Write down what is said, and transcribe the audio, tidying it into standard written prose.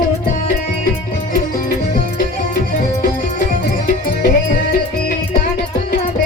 ઉતારે. એ આરતી કાન.